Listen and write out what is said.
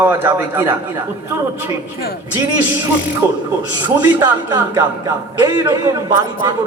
যাবে কিনা? উত্তর হচ্ছে, যিনি সুদখোর, সুদি তার ইনকাম, এইরকম বাড়িতে।